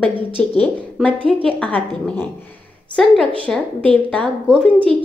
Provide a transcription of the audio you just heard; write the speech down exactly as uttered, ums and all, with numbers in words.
बगीचे के मध्य के अहाते में है। संरक्षक देवता गोविंद जी।